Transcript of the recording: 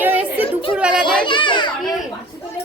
এসেছি দুপুরবেলাতে। কি?